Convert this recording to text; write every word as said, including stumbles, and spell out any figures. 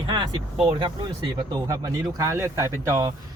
ห้าสิบ Pro ครับรุ่น สี่ ประตูครับ วันนี้ลูกค้าเลือกใส่เป็นจอ